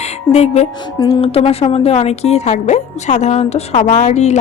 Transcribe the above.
দেখবে তোমার সম্বন্ধে অনেকেই থাকবে, সাধারণত সবারই।